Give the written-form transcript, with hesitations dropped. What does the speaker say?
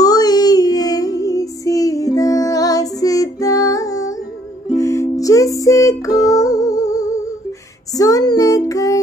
कोई ऐसी दास्तां जिसको सुनकर।